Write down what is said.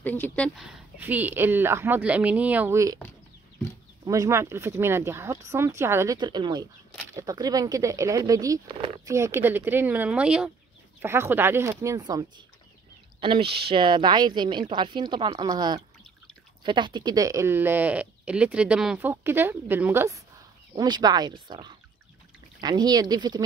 جدا في الأحماض الامينية ومجموعة الفيتامينات دي. هحط سنتي على لتر المية تقريبا كده. العلبة دي فيها كده لترين من المية، فهاخد عليها 2 سنتي. أنا مش بعاير زي ما انتوا عارفين طبعا، أنا فتحت كده اللتر ده من فوق كده بالمقص ومش بعاير الصراحة، يعني هي دي فيتامين.